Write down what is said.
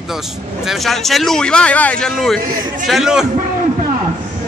C'è lui, vai, vai, c'è lui. C'è lui.